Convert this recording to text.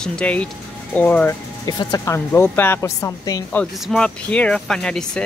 Date, or if it's like on rollback or something. Oh, there's more up here, 596.